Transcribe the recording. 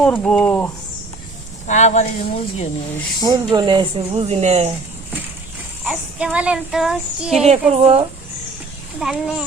করবো। আবার এই যে মুরগিও নিয়ে। মুরগি নিয়ে এসে বুঝি না। আজকে বলেন তো কি? কি দিয়ে করবো? ধানে।